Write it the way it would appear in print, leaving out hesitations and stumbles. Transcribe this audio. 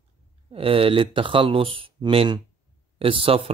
للتخلص من الصفرة.